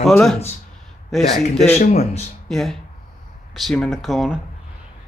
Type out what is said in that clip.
Oh, look. There's the condition ones. Yeah. You can see them in the corner.